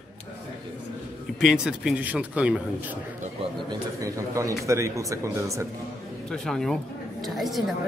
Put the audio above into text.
I 550 koni mechanicznych. Dokładnie, 550 koni, 4,5 sekundy do setki. Cześć, Aniu. Cześć, dzień dobry.